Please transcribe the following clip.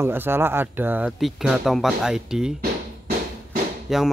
Nggak salah ada 3 atau 4 ID yang.